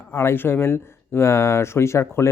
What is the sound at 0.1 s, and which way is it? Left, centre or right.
Speech, left.